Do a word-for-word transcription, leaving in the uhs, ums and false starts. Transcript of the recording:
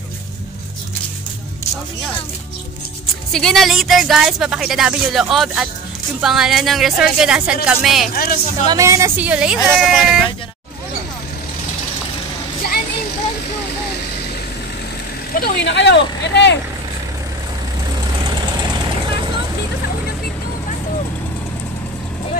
Oh, sige na. Sige na later guys, papakita namin yung loob at yung pangalan ng resort kung nasan kami. So mamaya na, see you later! Diyan entrance mo. Patuloy na kayo! Ere! Pasok dito sa unang pinto, pasok!